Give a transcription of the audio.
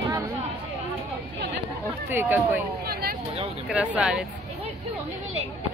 Ух ты, какой красавец.